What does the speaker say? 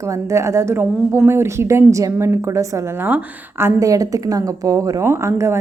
வந்து அதாவது ரொம்பவுமே ஒரு ஹிடன் ஜெம்முன்னு கூட சொல்லலாம். அந்த இடத்துக்கு நாங்கள் போகிறோம். அங்கே.